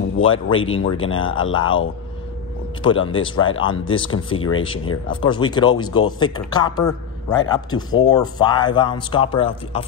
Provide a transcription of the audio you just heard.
What rating we're gonna allow to put on this, right? On this configuration here. Of course, we could always go thicker copper, right? Up to 4 or 5 ounce copper. Of